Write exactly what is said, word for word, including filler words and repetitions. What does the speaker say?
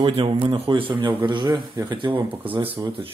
Сегодня мы находимся у меня в гараже. Я хотел вам показать свой тачок.